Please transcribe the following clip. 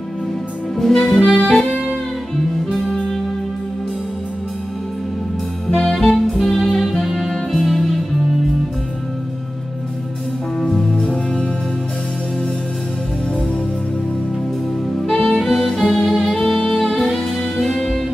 (no speech)